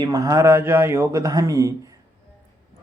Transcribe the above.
महाराजा योगधामी.